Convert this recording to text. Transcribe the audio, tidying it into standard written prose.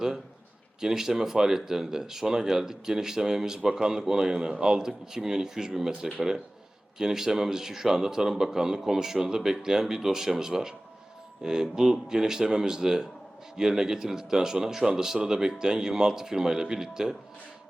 Genişleme faaliyetlerinde sona geldik. Genişlememiz bakanlık onayını aldık. 2 milyon 200 bin metrekare. Genişlememiz için şu anda Tarım Bakanlığı Komisyonu'nda bekleyen bir dosyamız var. Bu genişlememiz de yerine getirildikten sonra şu anda sırada bekleyen 26 firmayla birlikte.